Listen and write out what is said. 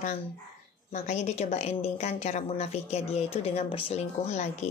Makanya dia coba endingkan cara munafiknya dia itu dengan berselingkuh lagi.